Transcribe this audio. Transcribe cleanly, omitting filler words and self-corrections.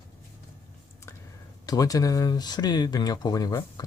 두 번째는 수리 능력 부분이고요. 그